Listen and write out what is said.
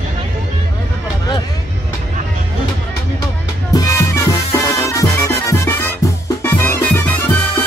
Para acá.